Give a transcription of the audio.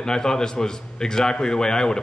And I thought this was exactly the way I would have